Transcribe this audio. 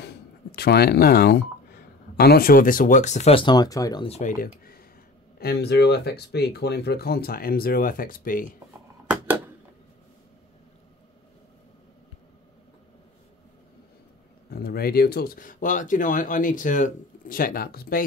Try it now. I'm not sure if this will work. It's the first time I've tried it on this radio. M0FXB, calling for a contact, M0FXB. And the radio talks. Well, do you know, I need to check that, because